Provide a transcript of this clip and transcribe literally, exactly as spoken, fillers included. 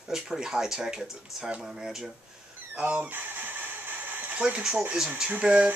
That was pretty high tech at the time, I imagine. Um, play control isn't too bad.